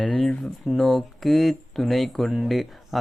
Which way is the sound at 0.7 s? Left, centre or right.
Centre.